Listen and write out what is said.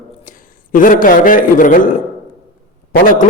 இதற்காக இவர்கள் பல